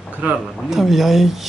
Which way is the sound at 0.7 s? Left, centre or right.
Centre.